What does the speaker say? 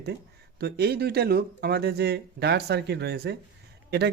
তো এই দুইটা লুপ আমাদের যে ডায়োড সার্কিট রয়েছে এটা।